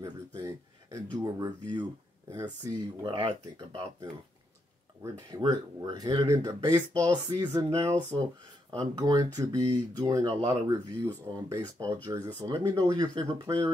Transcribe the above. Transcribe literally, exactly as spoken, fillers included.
Everything and do a review and see what I think about them. We're, we're, we're headed into baseball season now, so I'm going to be doing a lot of reviews on baseball jerseys. So let me know who your favorite player